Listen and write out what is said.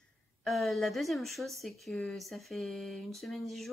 La deuxième chose, c'est que ça fait une semaine, 10 jours.